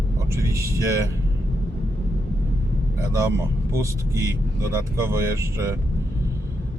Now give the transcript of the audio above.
Oczywiście wiadomo, pustki, dodatkowo jeszcze.